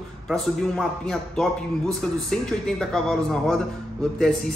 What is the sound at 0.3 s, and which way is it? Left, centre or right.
A man's voice, centre.